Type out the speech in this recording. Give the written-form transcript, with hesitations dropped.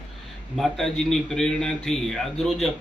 માતાજીની પ્રેરણાથી આદરોજા.